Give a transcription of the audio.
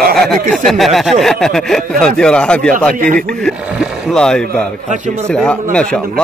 خوتي راه حاب يعطاكي. الله يبارك خوتي، السلعة ما شاء الله.